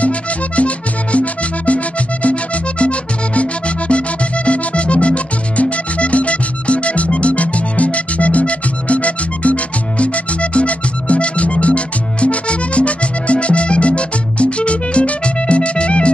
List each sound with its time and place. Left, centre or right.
0.6 s music: left